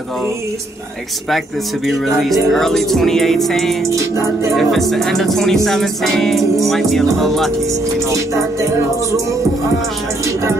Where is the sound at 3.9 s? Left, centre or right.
Right.